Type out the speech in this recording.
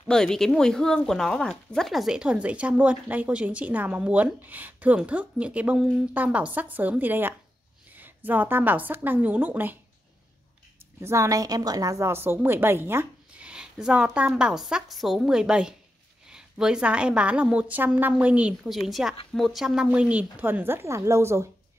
Bởi vì cái mùi hương của nó và rất là dễ thuần dễ chăm luôn. Đây cô chú anh chị nào mà muốn thưởng thức những cái bông tam bảo sắc sớm thì đây ạ. Giò tam bảo sắc đang nhú nụ này. Giò này em gọi là giò số 17 nhá. Giò tam bảo sắc số 17. Với giá em bán là 150.000 cô chú anh chị ạ. 150.000, thuần rất là lâu rồi.